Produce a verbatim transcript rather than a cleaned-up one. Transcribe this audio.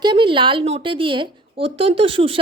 আমি লাল নোটে দিয়ে অত্যন্ত সুস্বাদু।